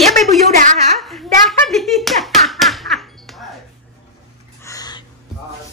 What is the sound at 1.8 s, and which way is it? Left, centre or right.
Music, centre.